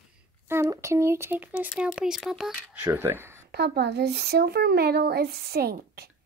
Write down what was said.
Can you take this now, please, Papa? Sure thing. Papa, the silver metal is zinc.